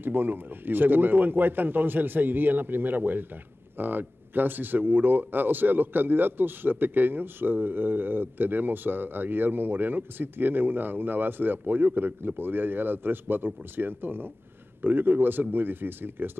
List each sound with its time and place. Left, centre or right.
0.0 s a man's voice: right